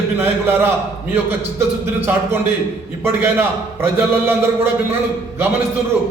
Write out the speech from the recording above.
నాయకులారా, మీ యొక్క చిత్తశుద్ధిని చాటుకోండి. ఇప్పటికైనా ప్రజలందరూ కూడా మిమ్మల్ని గమనిస్తున్నారు.